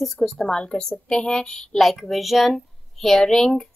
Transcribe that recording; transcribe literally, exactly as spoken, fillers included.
को इस्तेमाल कर सकते हैं, like vision, hearing.